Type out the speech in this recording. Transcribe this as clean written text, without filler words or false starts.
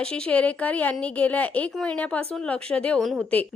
आशिष येरेकर यांनी गेल्या एक महिन्यापासून लक्ष देऊन होते.